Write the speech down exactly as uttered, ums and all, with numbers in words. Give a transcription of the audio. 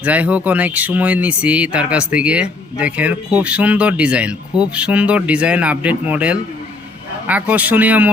যাই হোক, অনেক সময় নিছি তার কাছ থেকে। দেখেন, খুব সুন্দর ডিজাইন, খুব সুন্দর design, update model, আকর্ষণীয়।